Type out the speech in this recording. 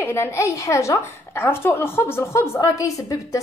فعلا اي حاجة عرفتوا الخبز راه كيسبب.